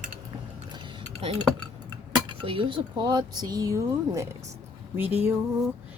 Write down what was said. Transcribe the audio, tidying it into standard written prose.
Thank for your support. See you next video.